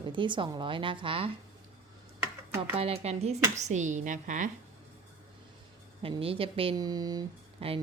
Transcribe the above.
ไว้ที่ 200 นะคะ ต่อไปรายการที่ 14 นะคะ อันนี้จะเป็นอะไร